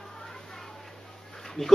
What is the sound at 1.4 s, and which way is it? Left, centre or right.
Dog, centre.